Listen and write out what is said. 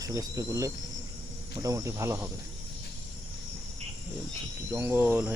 Spray করলে মোটামুটি ভালো হবে। জঙ্গল হয়ে।